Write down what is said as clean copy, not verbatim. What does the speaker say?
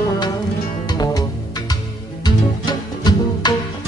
(no speech)